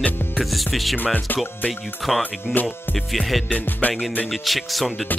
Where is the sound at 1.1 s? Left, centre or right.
Left.